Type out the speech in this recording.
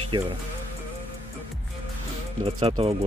Евро. 2020 года.